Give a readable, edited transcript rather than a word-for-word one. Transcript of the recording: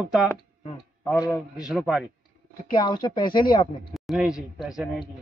गुप्ता और विष्णु पारी। तो क्या उससे पैसे लिए आपने? नहीं जी, पैसे नहीं लिए।